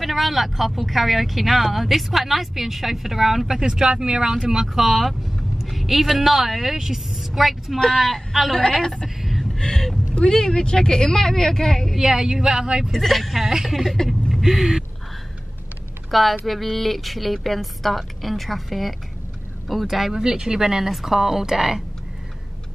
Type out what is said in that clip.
Around like carpool karaoke now. This is quite nice being chauffeured around. Becca's driving me around in my car, even though she scraped my alloys. We didn't even check it. It might be okay. Yeah, you better hope it's okay. Guys, we've literally been stuck in traffic all day. We've literally been in this car all day.